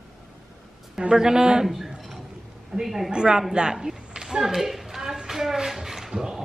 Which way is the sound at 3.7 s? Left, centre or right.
Centre.